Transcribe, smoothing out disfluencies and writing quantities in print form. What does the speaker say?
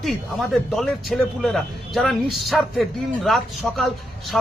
আমাদের দলের ছেলেপুলেরা যারা নিঃস্বার্থে দিন রাত সকাল